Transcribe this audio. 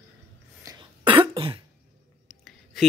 Khi.